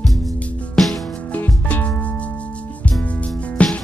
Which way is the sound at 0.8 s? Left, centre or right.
Centre.